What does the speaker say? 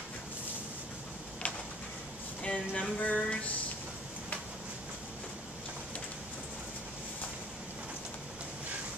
In Numbers.